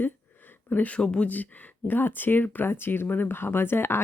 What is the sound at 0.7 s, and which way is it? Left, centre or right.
Speech, left.